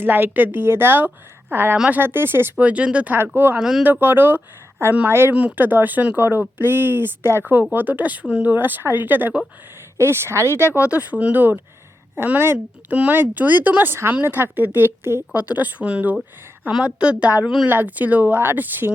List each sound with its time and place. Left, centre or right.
0.0 s a woman's voice: right
2.6 s a woman's voice: centre
3.3 s speech: right
3.6 s a woman's voice: centre
4.0 s a woman's voice: right
5.3 s a woman's voice: centre
5.5 s a woman's voice: right
10.8 s a woman's voice: centre
17.4 s a woman's voice: centre
17.7 s a woman's voice: right